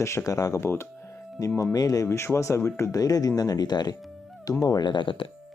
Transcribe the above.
ಮಾರ್ಗದರ್ಶಕರಾಗಬಹುದು. ನಿಮ್ಮ ಮೇಲೆ ವಿಶ್ವಾಸವಿಟ್ಟು ಧೈರ್ಯದಿಂದ ನಡೀತಾರೆ, ತುಂಬ ಒಳ್ಳೆಯದಾಗತ್ತೆ.